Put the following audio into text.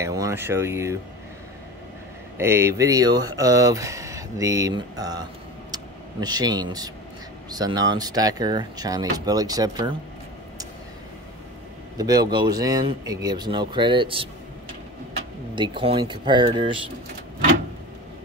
I want to show you a video of the machines. It's a non-stacker Chinese bill acceptor. The bill goes in, it gives no credits. The coin comparators.